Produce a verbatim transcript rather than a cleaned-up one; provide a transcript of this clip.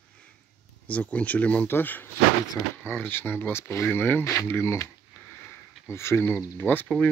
Закончили монтаж. Теплица арочная два с половиной м, длину в ширину два с половиной.